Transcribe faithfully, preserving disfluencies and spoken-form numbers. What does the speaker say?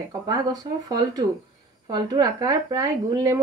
কপাহ গছৰ ফলটো ফলটোৰ আকাৰ প্ৰায় গোল নেমু।